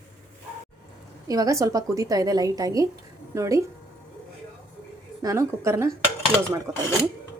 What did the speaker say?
ಇವಾಗ ಸ್ವಲ್ಪ ಕುದೀತಾ ಇದೆ ಲೈಟಾಗಿ ನೋಡಿ. ನಾನು ಕುಕ್ಕರ್ನ ಕ್ಲೋಸ್ ಮಾಡ್ಕೊತಾ ಇದ್ದೀನಿ.